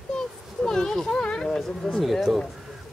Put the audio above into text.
Nia to.